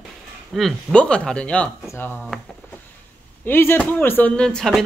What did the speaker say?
뭐가 다르냐? 자, 이 제품을 썼는 참외.